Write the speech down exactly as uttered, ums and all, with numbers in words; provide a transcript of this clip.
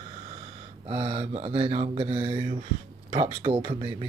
Um, and then I'm gonna perhaps go up and meet me.